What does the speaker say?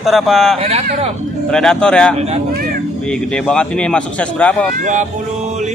Apa? Predator, Om. Predator ya. Predator ya. Wih, gede banget ini, masuk size berapa? 25.